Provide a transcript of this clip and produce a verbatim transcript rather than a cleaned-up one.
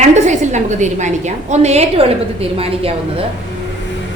രണ്ട് സൈസിൽ നമുക്ക് തീരുമാനിക്കാം. ഒന്ന്, ഏറ്റവും എളുപ്പത്തിൽ തീരുമാനിക്കാവുന്നത്.